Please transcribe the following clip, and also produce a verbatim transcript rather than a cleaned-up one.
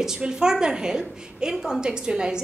Which will further help in contextualizing.